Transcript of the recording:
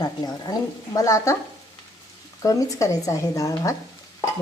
टाकल्यावर. आणि मला आता कमीच करायचा आहे डाळ भात.